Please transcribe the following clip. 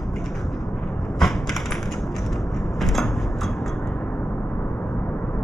(no speech)